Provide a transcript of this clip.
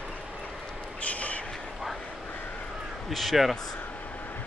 І ще раз.